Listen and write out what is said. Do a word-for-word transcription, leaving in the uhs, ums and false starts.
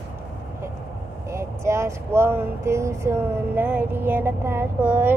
It just one, two, seven, ninety and a password.